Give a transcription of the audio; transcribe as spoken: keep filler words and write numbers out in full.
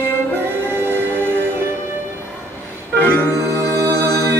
Away. You.